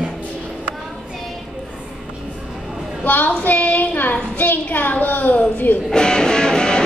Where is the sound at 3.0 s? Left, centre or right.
Left.